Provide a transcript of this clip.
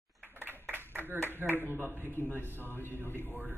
I'm very careful about picking my songs, you know, the order.